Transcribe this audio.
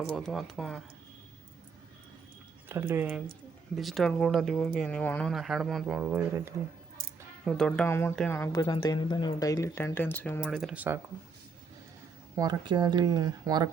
ಮಾಡ್ಬೋದು ಅಥವಾ ಇದರಲ್ಲಿ ಡಿಜಿಟಲ್ ಗೋಲ್ಡಲ್ಲಿ ಹೋಗಿ ನೀವು ಹಣನ ಆ್ಯಡ್ ಮಾಡ್ಬೋದು. ಇದರಲ್ಲಿ ನೀವು ದೊಡ್ಡ ಅಮೌಂಟ್ ಏನು ಹಾಕ್ಬೇಕಂತ ಏನಿಲ್ಲ. ನೀವು ಡೈಲಿ 10 10 ಸೇವ್ ಮಾಡಿದರೆ ಸಾಕು. ವಾರಕ್ಕೆ ಆಗಲಿ, ವಾರಕ್ಕೆ.